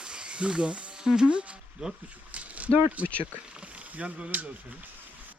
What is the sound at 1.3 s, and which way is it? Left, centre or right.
Speech, right.